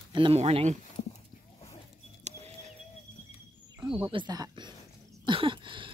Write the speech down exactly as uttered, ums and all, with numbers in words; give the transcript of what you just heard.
In the morning. Oh, what was that?